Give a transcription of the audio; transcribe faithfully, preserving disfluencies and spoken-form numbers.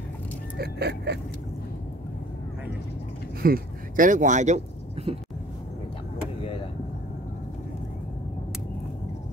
Cái nước ngoài chú. Chậm xuống ghê rồi.